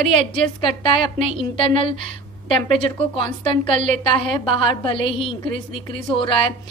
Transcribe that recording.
Adjust करता है, अपने इंटरनल टेम्परेचर को कांस्टेंट कर लेता है, बाहर भले ही इंक्रीज डिक्रीज हो रहा है।